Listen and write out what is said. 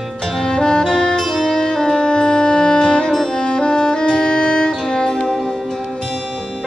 (no speech)